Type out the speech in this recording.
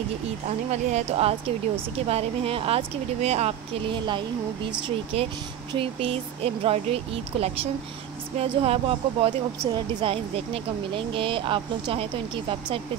ये ईद आने वाली है, तो आज की वीडियो उसी के बारे में है। आज की वीडियो में आपके लिए लाई हूँ बीच ट्री के 3 piece embroidery Eid collection. इसमें जो है वो आपको बहुत ही खूबसूरत डिज़ाइन देखने को मिलेंगे। आप लोग चाहें तो इनकी वेबसाइट पे।